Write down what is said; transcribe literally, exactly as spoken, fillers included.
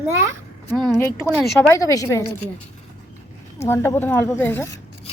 হুম, একটুখানি আছে, সবাই তো বেশি পেয়েছে। ঘন্টা প্রথমে অল্প পেয়েছে।